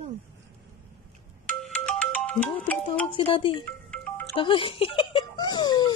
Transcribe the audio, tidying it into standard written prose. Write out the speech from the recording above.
Hindi, tumatawag si Daddy. Ay.